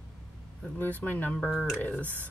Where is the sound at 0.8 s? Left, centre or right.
Left.